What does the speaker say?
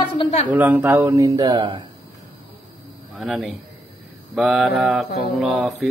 Sebentar. Ulang tahun Ninda. Mana nih? Barakallahu fi.